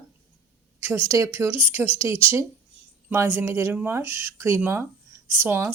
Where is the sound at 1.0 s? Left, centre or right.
Right.